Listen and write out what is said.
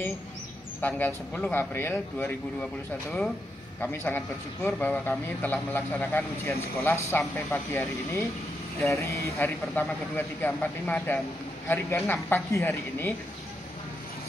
Tanggal 10 April 2021, kami sangat bersyukur bahwa kami telah melaksanakan ujian sekolah sampai pagi hari ini, dari hari pertama, kedua, 3, 4, 5, dan hari ke-6 pagi hari ini.